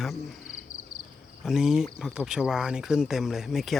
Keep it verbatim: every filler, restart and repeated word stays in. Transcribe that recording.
ครับ อันนี้ผักตบชวานี่ขึ้นเต็มเลยไม่แค